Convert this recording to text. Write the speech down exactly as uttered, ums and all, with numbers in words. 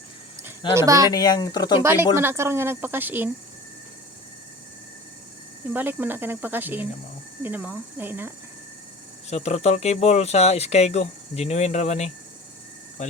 Na, Di ba? nabili niyang throttle cable. Ibalik man na karon nga nagpa-cash in. Ibalik man na kay nagpa-cash in. Hindi na mao. Di na mo, lahi na. So throttle cable sa Skygo, genuine ra ba ni?